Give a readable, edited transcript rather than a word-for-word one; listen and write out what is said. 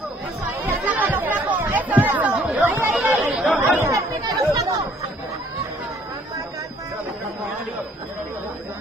Eso, ahí, atácalo, flaco. Eso, eso. Ahí, ahí, ahí. Ahí, termínalo, flaco.